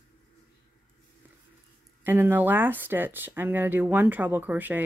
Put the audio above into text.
And in the last stitch, I'm going to do 1 treble crochet.